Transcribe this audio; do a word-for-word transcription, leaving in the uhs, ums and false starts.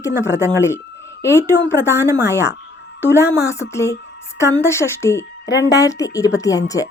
വ്രതങ്ങളിൽ ഏറ്റവും പ്രധാനമായ തുലാമാസത്തിലെ സ്കന്ദഷഷ്ഠി രണ്ടായിരത്തി ഇരുപത്തിയഞ്ച്.